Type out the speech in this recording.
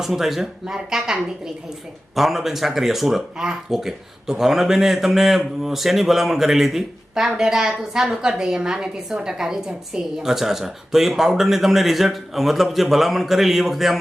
શું થાય છે? મારા કાકાની દીકરી થઈ છે. ભાવનાબેન સાકરિયા, સુરત. હા. ઓકે, તો ભાવનાબેને તમને શેની ભલામણ કરેલી હતી? પાવડર આ તું ચાલુ કરી દે એમ, આનેથી 100% રિઝલ્ટ છે એમ. અચ્છા, તો એ પાવડરની તમને રિઝલ્ટ, મતલબ જે ભલામણ કરેલી એ વખતે આમ.